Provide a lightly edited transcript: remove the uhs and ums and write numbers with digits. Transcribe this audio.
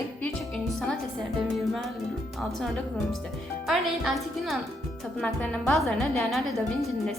Birçok ünlü sanat eseri ve mimari Altınordu'da kurulmuştur. Örneğin Antik Yunan tapınaklarından bazılarına Leonardo da Vinci'nin.